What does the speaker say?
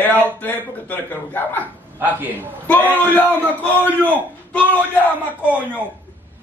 Es a usted porque tú eres que lo llama. ¿A quién? ¡Tú lo llamas, coño! ¡Tú lo llamas, coño!